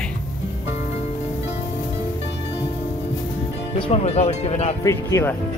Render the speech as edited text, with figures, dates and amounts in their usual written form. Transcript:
This one was always giving out free tequila.